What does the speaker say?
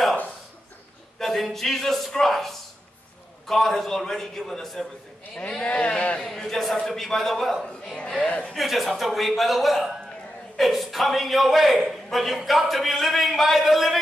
That in Jesus Christ, God has already given us everything. Amen. You just have to be by the well. Amen. You just have to wait by the well. It's coming your way, but you've got to be living by the living.